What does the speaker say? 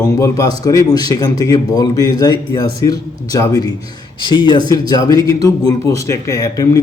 Long ball pass করে এবং সেখান থেকে বল পেয়ে যায় ইয়াসির জাবেরি। সেই ইয়াসির জাবেরি কিন্তু গোলপোস্টে একটা অ্যাটেম্প।